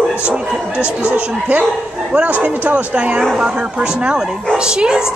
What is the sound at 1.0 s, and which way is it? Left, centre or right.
Speech, right.